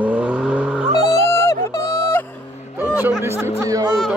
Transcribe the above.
Don't show this to Theo.